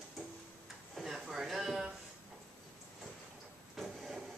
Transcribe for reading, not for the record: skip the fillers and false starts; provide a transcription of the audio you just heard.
Not far enough.